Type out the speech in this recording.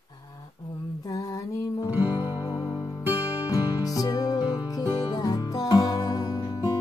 あんなにも好きだった。